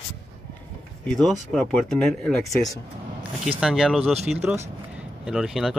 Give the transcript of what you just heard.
Y dos para poder tener el acceso. Aquí están ya los dos filtros, el original.